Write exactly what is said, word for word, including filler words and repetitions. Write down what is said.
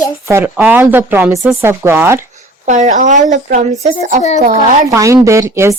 For all the promises of God For all the promises of God find their yes.